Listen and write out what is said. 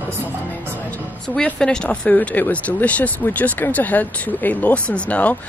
Soft on the inside. So we have finished our food. It was delicious. We're just going to head to a Lawson's now.